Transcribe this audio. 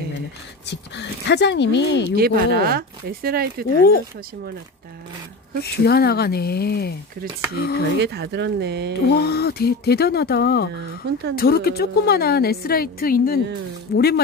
직접 사장님이 얘 봐라. 에스라이트 다 넣어서 심어놨다. 흙 귀한 아가네. 그렇지. 별게 다 들었네. 와, 대단하다. 혼탄도. 저렇게 조그만한 에스라이트 있는 오랜만에.